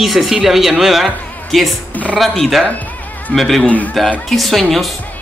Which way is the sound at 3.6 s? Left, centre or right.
Left.